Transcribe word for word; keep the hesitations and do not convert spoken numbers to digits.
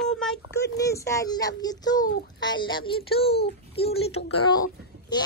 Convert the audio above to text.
My goodness, I love you too. I love you too, you little girl. Yeah.